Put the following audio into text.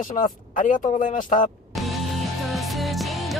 します。ありがとうございました。